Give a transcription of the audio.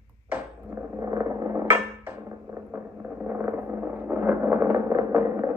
(no speech)